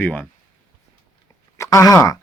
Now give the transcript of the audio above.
Everyone. Aha.